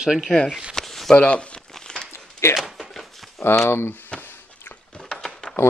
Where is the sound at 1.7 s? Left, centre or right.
Centre.